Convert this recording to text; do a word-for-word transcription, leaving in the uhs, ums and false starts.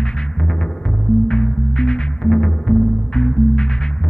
(no speech)